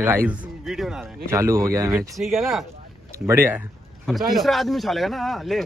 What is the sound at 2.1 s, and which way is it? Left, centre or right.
Speech, centre.